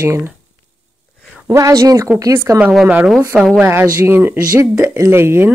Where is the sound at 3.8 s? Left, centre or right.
Right.